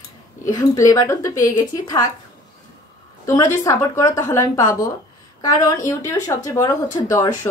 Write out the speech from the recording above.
Play button তো পেয়ে গেছি, থাক, তোমরা যদি সাপোর্ট করো তাহলে আমি পাবো। কারণ ইউটিউবের সবচেয়ে বড় হচ্ছে দর্শক।